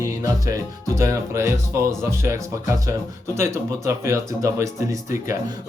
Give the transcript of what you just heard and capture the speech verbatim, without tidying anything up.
Inaczej. Tutaj na frajerstwo zawsze jak z wakaczem. Tutaj to potrafię, a ty dawaj stylistykę.